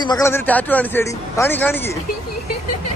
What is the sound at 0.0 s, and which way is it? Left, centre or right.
A man's voice, centre.